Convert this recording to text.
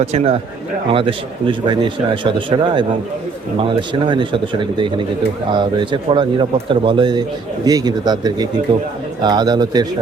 পাচ্ছেন বাংলাদেশ পুলিশ বাহিনীর সদস্যরা এবং বাংলাদেশ সেনাবাহিনীর সদস্যরা কিন্তু এখানে কিন্তু রয়েছে। কড়া নিরাপত্তার বলয় দিয়ে কিন্তু তাদেরকে কিন্তু আদালতের।